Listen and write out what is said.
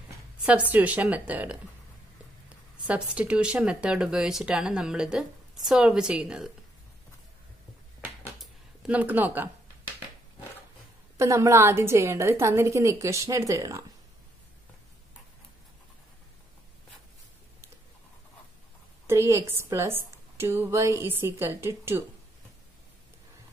Substitution method. Substitution method ഉപയോഗിച്ചിട്ടാണ് നമ്മളിത് solve ചെയ്യുന്നത്. നമുക്ക് നോക്കാം. ഇപ്പം നമ്മൾ ആദ്യം ചെയ്യേണ്ടത് തന്നിരിക്കുന്ന equation എടുത്തെഴുതണം. 3x plus 2y is equal to 2.